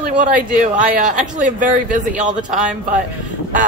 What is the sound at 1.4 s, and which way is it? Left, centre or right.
Speech, right.